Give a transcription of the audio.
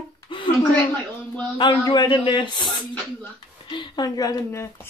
I'm creating my own world. I'm dreading this. While you do that. I'm dreading this.